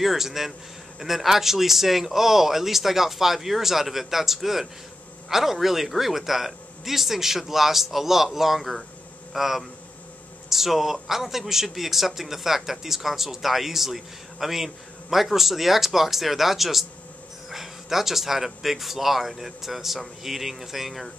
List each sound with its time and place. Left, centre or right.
0.0 s a man's voice: centre